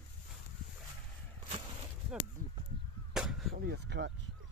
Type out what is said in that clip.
It's not deep. It's only a scratch.